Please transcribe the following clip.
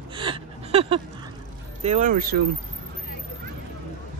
Dèwv́r mvshø̀m.